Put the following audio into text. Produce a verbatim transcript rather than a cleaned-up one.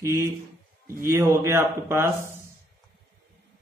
कि ये हो गया आपके पास।